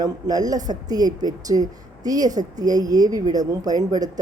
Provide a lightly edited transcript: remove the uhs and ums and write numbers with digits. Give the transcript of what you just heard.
நல்ல சக்தியை பெற்று தீய சக்தியை ஏவி விடவும் பயன்படுத்த.